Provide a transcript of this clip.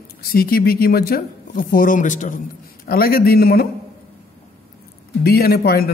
సికి బికి మధ్య ఒక 4 ఓమ్ రెసిస్టర్ ఉంది. అలాగే దీన్ని మనం డి అనే పాయింట్.